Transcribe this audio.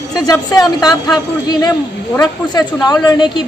जब से अमिताभ ठाकुर जी ने गोरखपुर से चुनाव लड़ने की